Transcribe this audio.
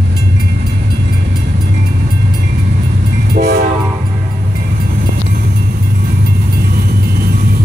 (no speech)